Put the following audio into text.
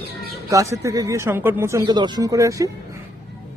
কাছে থেকে গিয়ে সংকট মোচনকে দর্শন করে আসি।